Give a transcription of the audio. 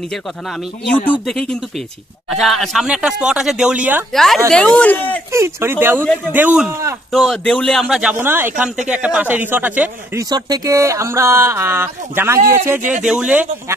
নিজের কথা না, আমি ইউটিউব দেখেই কিন্তু পেয়েছি। আচ্ছা, সামনে একটা স্পট আছে দেউলিয়া, দেউল, সরি দেউল। তো দেউলে আমরা যাব না, এখান থেকে একটা পাশে রিসর্ট আছে। রিসর্ট থেকে আমরা জানা গিয়েছে যে দেউলে।